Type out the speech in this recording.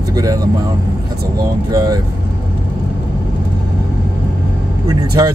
To go down the mountain. That's a long drive. When you're tired.